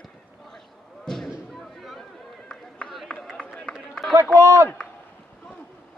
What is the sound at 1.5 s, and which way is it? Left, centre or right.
Run, centre.